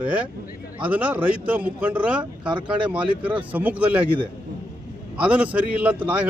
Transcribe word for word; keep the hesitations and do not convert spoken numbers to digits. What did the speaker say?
ಅದನ್ನ ರೈತ ಮುಖಂಡರ, ಕಾರ್ಖಾನೆ ಮಾಲೀಕರ ಸಮ್ಮುಖದಲ್ಲಿ ಆಗಿದೆ. ಅದನ್ನು ಸರಿ ಇಲ್ಲ ಅಂತ ನಾ.